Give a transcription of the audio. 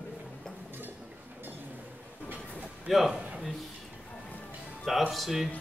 Ja, ich darf Sie